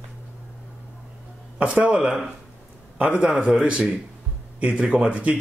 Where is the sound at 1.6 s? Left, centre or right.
Right.